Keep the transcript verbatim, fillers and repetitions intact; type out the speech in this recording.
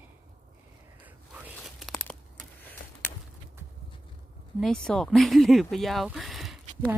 ในศอกในหลืบยาวยาย